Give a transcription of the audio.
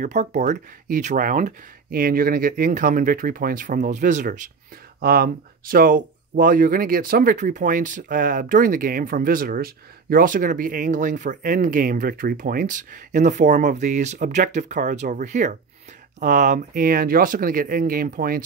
Your park board each round, and you're going to get income and victory points from those visitors. So while you're going to get some victory points during the game from visitors, you're also going to be angling for end game victory points in the form of these objective cards over here. And you're also going to get end game points.